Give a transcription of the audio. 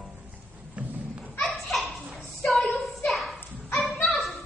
Attempting to style staff, a not.